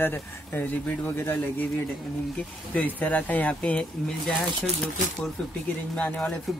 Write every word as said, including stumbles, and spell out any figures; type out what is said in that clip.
रिबीट वगैरह लगी हुई है डेनिम की। तो इस तरह का यहाँ पे मिल जाएगा शर्ट जो कि फोर फिफ्टी की रेंज में आने वाला है। फिर।